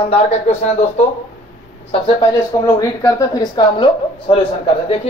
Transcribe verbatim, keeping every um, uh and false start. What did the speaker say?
शानदार का क्वेश्चन है दोस्तों। सबसे पहले इसको हम लोग रीड करते हैं, फिर इसका हम लोग सॉल्यूशन करते हैं। देखिए।